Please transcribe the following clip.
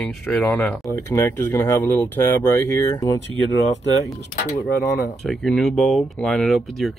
Straight on out. The connector's gonna have a little tab right here. Once you get it off that, you just pull it right on out. Take your new bulb, line it up with your